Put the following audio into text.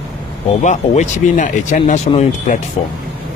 Oba ow'ekibiina ekya National Unity Platform.